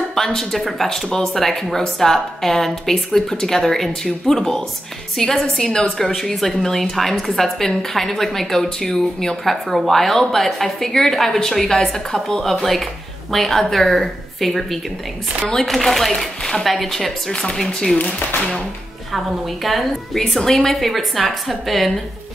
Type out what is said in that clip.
A bunch of different vegetables that I can roast up and basically put together into Buddha bowls. So you guys have seen those groceries like a million times because that's been kind of like my go-to meal prep for a while, but I figured I would show you guys a couple of like my other favorite vegan things. I normally pick up like a bag of chips or something to, you know, have on the weekend. Recently, my favorite snacks have been